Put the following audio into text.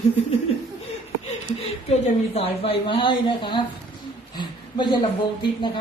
ก็จะมีสายไฟมาให้นะครับ ไม่ใช่ลำโพงทิศนะครับ